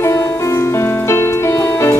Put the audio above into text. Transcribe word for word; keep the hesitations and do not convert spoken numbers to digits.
(no speech)